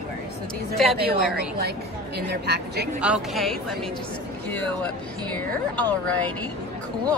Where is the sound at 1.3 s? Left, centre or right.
Right.